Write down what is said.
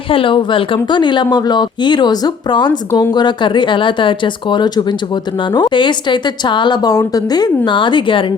Hello, welcome to Neelamma vlog. ఈ రోజు prawns గోంగూర curry ఎలా తయారు చేసుకోవాలో చూపించబోతున్నాను. టేస్ట్ అయితే చాలా బాగుంటుంది, నాది గ్యారంటీ.